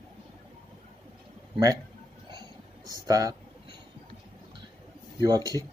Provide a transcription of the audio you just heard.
Max Start Your Click.